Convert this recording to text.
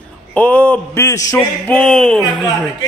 Ô, bicho burro!